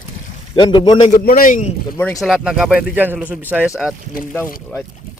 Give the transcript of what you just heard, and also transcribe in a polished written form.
Yun, good morning, good morning. Good morning sa lahat ng kabayan dyan sa Luzon, Visayas at Mindanao. Right.